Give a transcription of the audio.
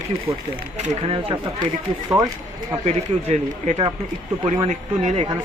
করতে। এখানে হচ্ছে আপনার পেডিকিউর সল্ট আর পেডিকিউর জেলি, এটা আপনি একটু পরিমাণ একটু নিলে এখানে।